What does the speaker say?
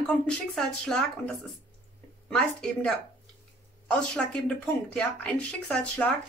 Kommt ein Schicksalsschlag und das ist meist eben der ausschlaggebende Punkt, ja, ein Schicksalsschlag.